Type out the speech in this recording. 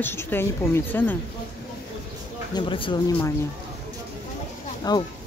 Что-то я не помню цены. Не обратила внимания. Ау.